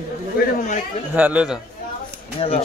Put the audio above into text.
হ্যাঁ, লয়ে যা।